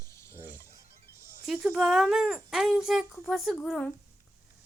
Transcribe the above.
Evet. Çünkü babamın en yüksek kupası Grom.